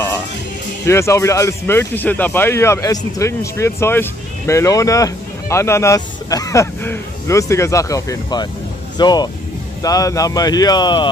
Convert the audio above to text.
Hier ist auch wieder alles Mögliche dabei. Hier am Essen, Trinken, Spielzeug, Melone, Ananas. Lustige Sache auf jeden Fall. So, dann haben wir hier.